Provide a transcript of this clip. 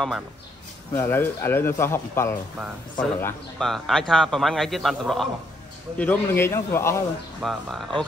ប្រហែល ឥឡូវនៅសល់67 បាទ 7កន្លះ។ បាទអាចថាប្រហែលថ្ងៃទៀតបានសម្រក់អស់? ជារួមល្ងាចហ្នឹងសម្រក់អស់ហើយ។ បាទបាទអូ។